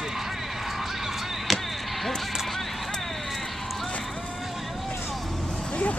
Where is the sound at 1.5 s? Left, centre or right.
Centre.